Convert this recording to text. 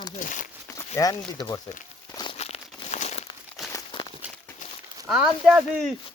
এখন দিতে পড়ছে। আনতে আসি।